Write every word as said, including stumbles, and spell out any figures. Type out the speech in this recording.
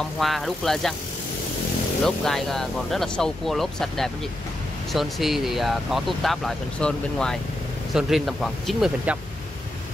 Hoa đúc la răng, lốp gai còn rất là sâu, cua lốp sạch đẹp anh chị. Sơn xi thì có tút táp lại phần sơn bên ngoài, sơn rin tầm khoảng chín mươi phần trăm.